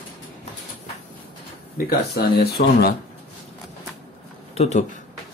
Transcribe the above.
Birkaç saniye sonra tutup.